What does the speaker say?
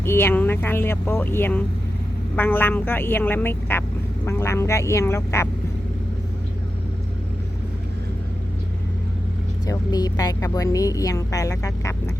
เอียงนะคะ เรือโป๊ะเอียง บางลำก็เอียงแล้วไม่กลับ บางลำก็เอียงแล้วกลับ โชคดีไปขบวนนี้เอียงไปแล้วก็กลับนะคะ